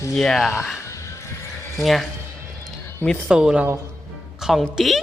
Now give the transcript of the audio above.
อย่า ไง มิตซูเรา ของจริง